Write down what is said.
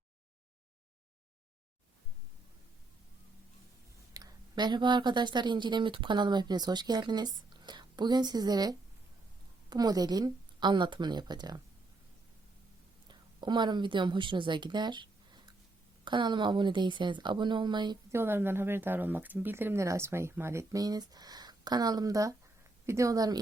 Merhaba arkadaşlar, İncilem YouTube kanalıma hepiniz hoş geldiniz. Bugün sizlere bu modelin anlatımını yapacağım. Umarım videom hoşunuza gider. Kanalıma abone değilseniz abone olmayı, videolarımdan haberdar olmak için bildirimleri açmayı ihmal etmeyiniz. Kanalımda videolarım